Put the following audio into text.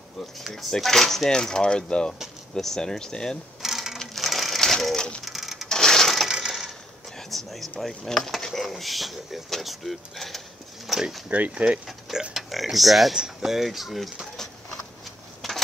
The kickstand's hard though. The center stand. Cold. Yeah, it's a nice bike, man. Oh shit! Yeah, thanks, dude. Great, great pick. Yeah, thanks. Congrats. Thanks, dude.